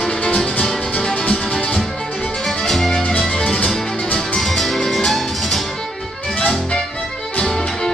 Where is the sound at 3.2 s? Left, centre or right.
Left.